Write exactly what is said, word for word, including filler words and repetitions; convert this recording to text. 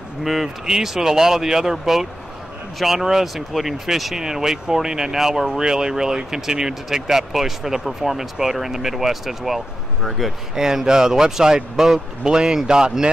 Moved east with a lot of the other boat genres, including fishing and wakeboarding, and now we're really, really continuing to take that push for the performance boater in the Midwest as well. Very good. And uh, the website, boat bling dot net.